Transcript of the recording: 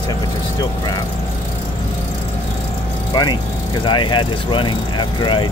Temperature's still crap. Funny, because I had this running after I